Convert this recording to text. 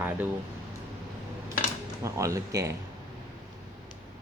ดู ว่าอ่อนหรือแก่